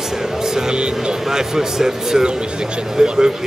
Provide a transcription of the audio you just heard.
Steps, my footsteps No restriction. Won't be.